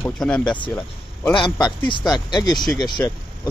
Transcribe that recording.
Hogyha nem beszélek. A lámpák tiszták, egészségesek, az